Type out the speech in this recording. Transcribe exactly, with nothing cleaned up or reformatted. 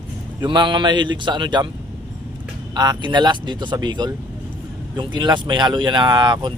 Yung mga mahilig sa ano dyan, ah, kinalas dito sa Bicol. Yung kinalas may halo yan na.